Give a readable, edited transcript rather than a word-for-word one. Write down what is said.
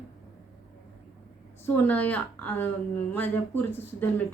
सोनं माझ्या पुरीचं सुद्धा मी.